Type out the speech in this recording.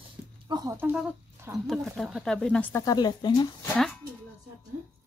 तो फटाफट अभी नाश्ता कर लेते हैं। हाँ।